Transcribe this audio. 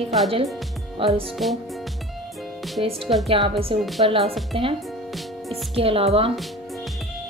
काजल और इसको पेस्ट करके आप इसे ऊपर ला सकते हैं। इसके अलावा।